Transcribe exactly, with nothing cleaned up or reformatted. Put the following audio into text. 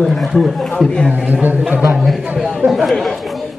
พูดปิดงานแล้วกลับบ้านไหม